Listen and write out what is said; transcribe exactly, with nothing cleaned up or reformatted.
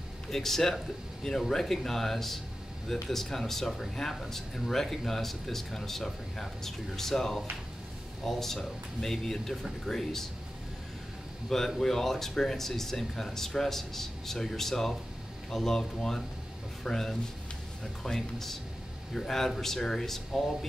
Except, you know, recognize that this kind of suffering happens, and recognize that this kind of suffering happens to yourself also, maybe in different degrees. But we all experience these same kind of stresses. So yourself, a loved one, a friend, an acquaintance, your adversaries, all